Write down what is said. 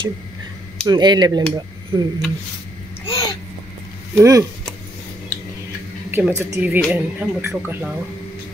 Ei lem lem rawh. Kima chu TV en a mut hluk a hlau.